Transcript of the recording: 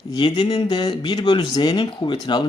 7'nin de 1 bölü z'nin kuvvetini alınca.